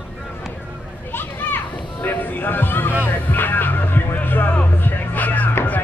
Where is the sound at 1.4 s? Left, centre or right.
Left.